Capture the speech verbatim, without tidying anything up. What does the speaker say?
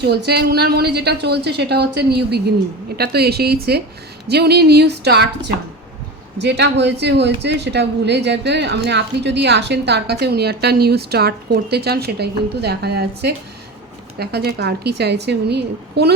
চলছে। উনার মনে যেটা চলছে সেটা হচ্ছে নিউ বিগিনিং। এটা তো এসেইছে যে উনি নিউ স্টার্ট চান। যেটা হয়েছে হয়েছে, সেটা ভুলে যাবে। মানে আপনি যদি আসেন তার কাছে, উনি একটা নিউ স্টার্ট করতে চান, সেটাই কিন্তু দেখা যাচ্ছে। দেখা যাক আর কি চাইছে উনি। কোনো।